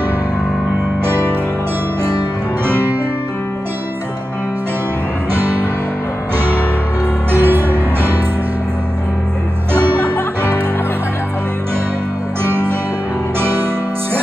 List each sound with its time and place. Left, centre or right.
2.6 s music: right
5.3 s music: right
7.3 s music: right
12.4 s music: right